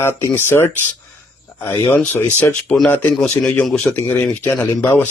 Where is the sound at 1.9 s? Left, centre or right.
Left.